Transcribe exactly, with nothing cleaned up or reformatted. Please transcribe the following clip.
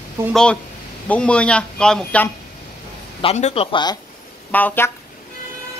Thun đôi bốn mươi nha, coi một trăm. Đánh rất là khỏe, bao chắc.